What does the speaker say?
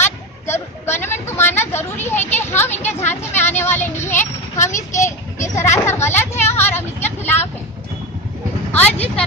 Government को मानना ज़रूरी है कि हम इनके झांसे में आने वाले नहीं हैं, हम इसके ये सरासर गलत है और हम इसके खिलाफ हैं। और जिस तरह।